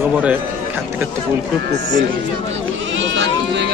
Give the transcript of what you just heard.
Boraylik. Katta-katta qo'y, ko'p-ko'p qo'y.